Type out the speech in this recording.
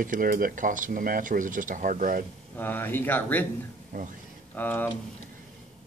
Particular that cost him the match, or was it just a hard ride? He got ridden. Well.